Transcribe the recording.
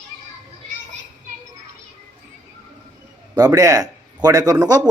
बाबड्या, खोड्या करू नको.